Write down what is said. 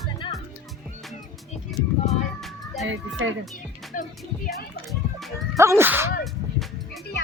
This side.